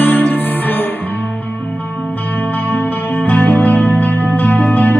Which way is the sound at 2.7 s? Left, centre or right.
Left.